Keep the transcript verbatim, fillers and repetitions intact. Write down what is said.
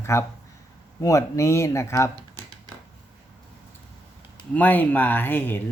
ครับ งวดนี้นะครับ ไม่มาให้เห็น